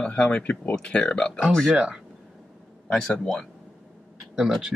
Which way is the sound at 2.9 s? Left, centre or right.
Centre.